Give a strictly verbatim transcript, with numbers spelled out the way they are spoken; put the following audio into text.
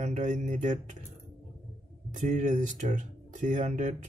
And I needed three resistor, three hundred.